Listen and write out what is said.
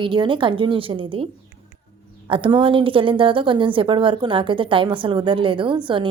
వీడియోనే కంటిన్యూషన్ ఇది. అత్తమ్మ వాళ్ళ ఇంటికి వెళ్ళిన తర్వాత కొంచెం సేపటి వరకు నాకైతే టైం అసలు కుదరలేదు. సో.